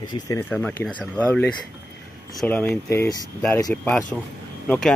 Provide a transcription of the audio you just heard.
Existen estas máquinas saludables, solamente es dar ese paso. No queda.